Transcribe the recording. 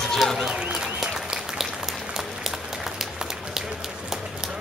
And gentlemen.